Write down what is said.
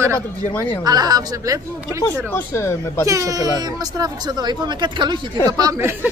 Βλέπατε από τη Γερμανία. Αλλά σε βλέπουμε πολύ καιρό. Πώς με πατήξατε δηλαδή; Και μας τράβηξε εδώ. Είπαμε κάτι καλό έχει εκεί, θα πάμε.